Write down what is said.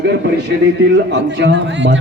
नगर परिषदेतील आमच्या.